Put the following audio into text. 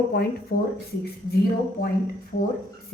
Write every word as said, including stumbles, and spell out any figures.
Point four six zero point four.